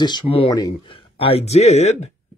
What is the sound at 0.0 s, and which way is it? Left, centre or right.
Speech, left.